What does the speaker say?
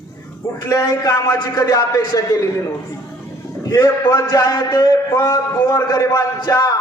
कुठल्याही कामाची कधी अपेक्षा केलेली नव्हती. हे पद जे आहे ते पद गोरगरिबांच्या.